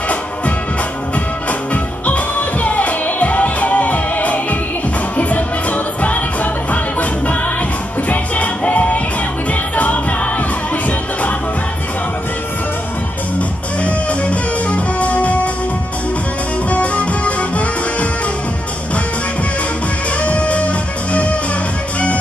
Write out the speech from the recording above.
Oh yeah. He took me to the Spider Club at Hollywood and Vine. We drank champagne and we danced all night. We shook the paparazzi for a bit.